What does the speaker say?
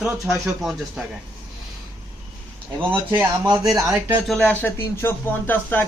650 টাকায়। এবং হচ্ছে আমাদের আরেকটা চলে আসে 350 টাকা।